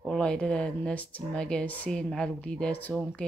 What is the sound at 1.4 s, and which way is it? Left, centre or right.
Speech, centre.